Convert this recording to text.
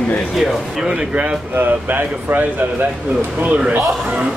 Thank you. You want to grab a bag of fries out of that little cooler right there?